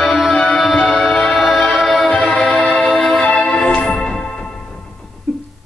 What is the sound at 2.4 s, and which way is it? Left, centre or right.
Music, centre.